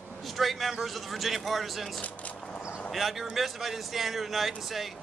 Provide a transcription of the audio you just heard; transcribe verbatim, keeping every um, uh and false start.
Straight members of the Virginia Partisans. And I'd be remiss if I didn't stand here tonight and say